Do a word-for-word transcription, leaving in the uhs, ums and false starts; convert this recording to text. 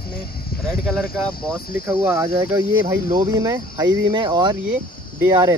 इसमें red colour का boss लिखा हुआ आ जाएगा। ये भाई लो बीम है, हाई बीम है और ये D R L.